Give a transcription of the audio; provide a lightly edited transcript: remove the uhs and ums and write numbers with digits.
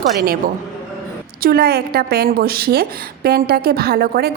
করে নেব। চুলায় একটা প্যান বসিয়ে প্যানটাকে ভালো করে